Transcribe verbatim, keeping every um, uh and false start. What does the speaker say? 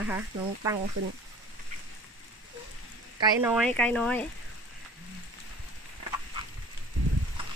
นะคะน้องตั้งขึ้น ไกด์น้อย ไกด์น้อย